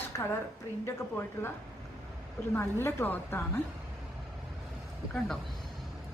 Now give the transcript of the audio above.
Colour പ്രിന്റൊക്കെ പോയിട്ടുള്ള ഒരു നല്ല ക്ലോത്താണ്, കണ്ടോ?